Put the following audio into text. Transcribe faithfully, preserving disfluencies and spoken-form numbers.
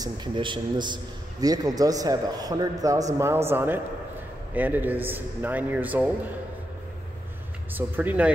Condition. This vehicle does have a hundred thousand miles on it, and it is nine years old. So pretty nice.